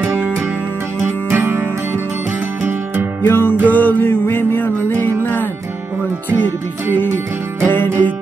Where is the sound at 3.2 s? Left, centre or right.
Left.